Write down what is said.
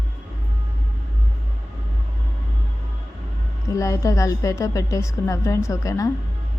ఇలా అయితే కలిపి అయితే పెట్టేసుకున్నా ఫ్రెండ్స్, ఓకేనా.